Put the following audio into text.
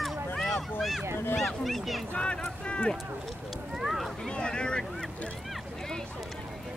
Spread out, boys. Spread out. Yeah. Come on, Eric.